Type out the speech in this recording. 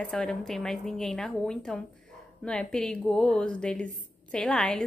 Essa hora não tem mais ninguém na rua, então não é perigoso deles, sei lá, eles